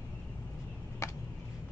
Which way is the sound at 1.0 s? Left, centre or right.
Left.